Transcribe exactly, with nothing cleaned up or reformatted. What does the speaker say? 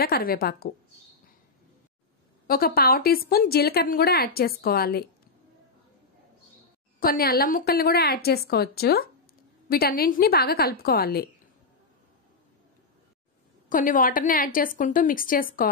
కరివేపాకు, ఒక పావు టీ స్పూన్ జీలకర్రను కూడా యాడ్ చేసుకోవాలి. కొన్ని అల్లం ముక్కల్ని కూడా యాడ్ చేసుకోవచ్చు. వీటన్నింటినీ బాగా కలుపుకోవాలి. కొన్ని వాటర్ని యాడ్ చేసుకుంటూ మిక్స్ చేసుకోవాలి.